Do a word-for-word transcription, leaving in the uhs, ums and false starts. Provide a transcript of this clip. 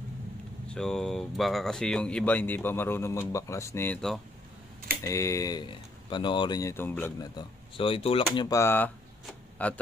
So baka kasi yung iba hindi pa marunong magbaklas nito, eh panoorin niyo itong vlog na to. So itulak nyo pa at